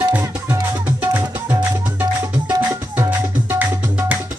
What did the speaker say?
(no speech)